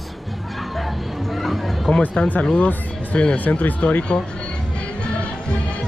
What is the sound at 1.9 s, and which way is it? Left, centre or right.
Speech, centre.